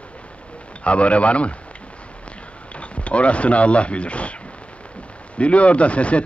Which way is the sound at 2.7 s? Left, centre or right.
Left.